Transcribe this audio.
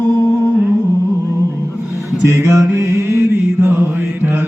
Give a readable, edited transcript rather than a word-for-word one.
যে গানে হৃদয়টা।